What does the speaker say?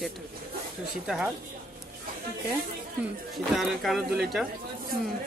এটা সীতাহার। ওকে। সীতাহারের কানের দুল এটা।